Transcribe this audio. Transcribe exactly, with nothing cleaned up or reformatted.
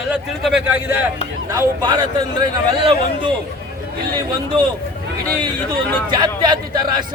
ಎಲ್ಲ ತಿಳ್ಕೋಬೇಕಾಗಿದೆ. ನಾವು ಭಾರತ ಅಂದ್ರೆ ನಾವೆಲ್ಲ ಒಂದು. ಇಲ್ಲಿ ಒಂದು ಇಡೀ ಇದು ಒಂದು ಜಾತ್ಯತೀತ ರಾಷ್ಟ್ರ.